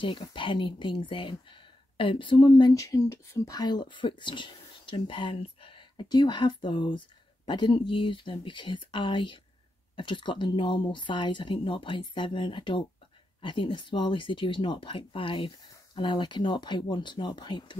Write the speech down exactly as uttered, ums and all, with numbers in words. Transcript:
Of penning things in. Um, someone mentioned some Pilot Frixion pens. I do have those, but I didn't use them because I have just got the normal size. I think zero point seven. I don't, I think the smallest they do is zero point five, and I like a zero point one to zero point three.